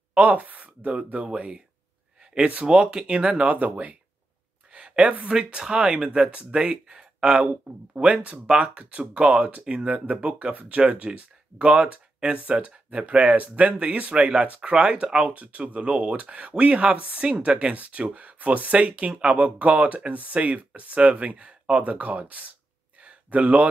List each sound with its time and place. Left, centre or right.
0.1 s speech: right
0.9 s speech: right
2.6 s speech: centre
3.1 s speech: right
4.7 s a sound: right
5.3 s speech: right
14.1 s speech: right
22.9 s a sound: right